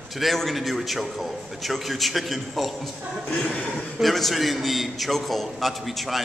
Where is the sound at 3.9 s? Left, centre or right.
Centre.